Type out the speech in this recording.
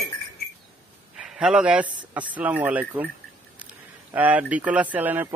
Hello guys, আসসালামু আলাইকুম। ডিকোলা চ্যানেলের।